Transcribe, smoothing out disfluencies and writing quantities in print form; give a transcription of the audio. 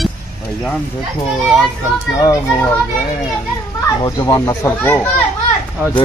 भाईजान देखो आजकल क्या वो हो गया है नौजवान नस्ल को।